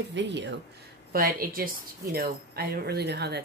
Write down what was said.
Video, but it just, you know, I don't really know how that's.